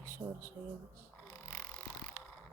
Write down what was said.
Sobre seguimos.